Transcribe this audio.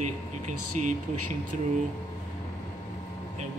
You can see pushing through, and